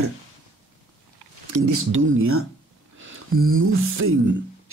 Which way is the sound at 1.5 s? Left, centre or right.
Right.